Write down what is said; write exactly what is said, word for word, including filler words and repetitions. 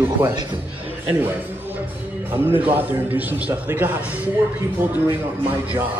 A question. Anyway, I'm gonna go out there and do some stuff. They got four people doing my job.